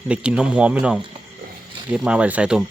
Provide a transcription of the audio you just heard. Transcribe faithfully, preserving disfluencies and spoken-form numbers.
ได้กินหอมๆพี่น้อง เก็บมาไว้ใส่ต้ม